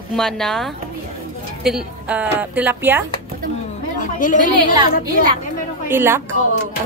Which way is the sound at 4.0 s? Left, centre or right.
Left.